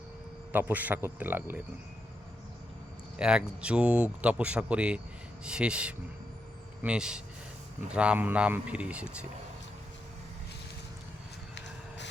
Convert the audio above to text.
তপস্যা করতে লাগলেন। এক যুগ তপস্যা করে শেষমেশ রাম নাম ফিরে এসেছে।